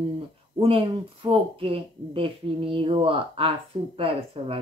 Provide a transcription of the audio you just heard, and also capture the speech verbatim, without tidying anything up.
Un enfoque definido a, a su personalidad.